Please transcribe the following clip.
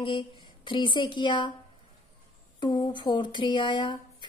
3 से किया 2 4 3 आया।